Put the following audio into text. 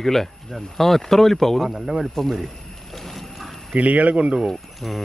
അല്ലേ? ആ, എത്ര വലിപ്പാവും? നല്ല വലിപ്പം വരും. കിളികൾ കൊണ്ടുപോകും.